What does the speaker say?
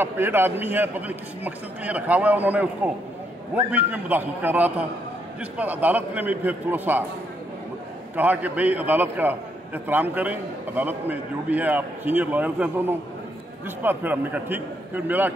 Paid आदमी है, पता नहीं किस मकसद के लिए रखा हुआ है उन्होंने उसको, वो बीच में मुदाखलत कर रहा था, जिस पर अदालत ने भी फिर थोड़ा सा कहा कि भाई अदालत का एहतराम करें, अदालत में जो भी है आप सीनियर लॉयर्स हैं दोनों, जिस पर फिर हमने कहा ठीक। फिर मेरा।